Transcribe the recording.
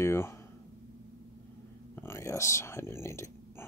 Oh yes, I do need to.